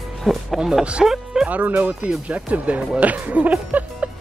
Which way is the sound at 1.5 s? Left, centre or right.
Right.